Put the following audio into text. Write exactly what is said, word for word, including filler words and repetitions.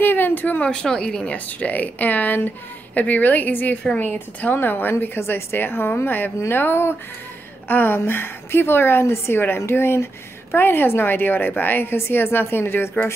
Gave in to emotional eating yesterday, and it'd be really easy for me to tell no one because I stay at home. I have no um, people around to see what I'm doing. Brian has no idea what I buy because he has nothing to do with groceries.